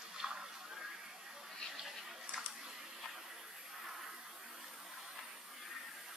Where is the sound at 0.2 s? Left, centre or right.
Centre.